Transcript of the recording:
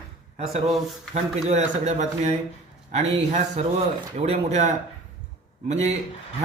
ह्या सर्व फ्रंट पेजवर या सगळ्या बातम्या आहे. आणि ह्या सर्व एवढ्या मोठ्या म्हणजे ह्या.